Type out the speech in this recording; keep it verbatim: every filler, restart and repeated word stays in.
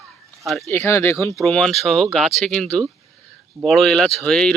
আর এখানে দেখুন প্রমাণ সহ গাছে কিন্তু বড় এলাচ হয়েই।